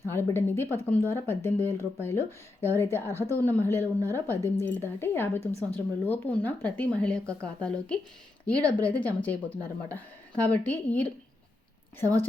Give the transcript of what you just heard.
ఆడబిడ్డ నిధి పథకం ద్వారా 18,000 రూపాయలు ఎవరైతే అర్హత ఉన్న మహిళలు ఉన్నారో 18 ఏళ్ళు దాటి 59 సంవత్సరంల లోపు ఉన్న ప్రతి మహిళ యొక్క ఖాతాలోకి ఈ డబ్బులు అయితే జమ చేయబోతున్నారన్నమాట. కాబట్టి ఈ సంవత్సరం.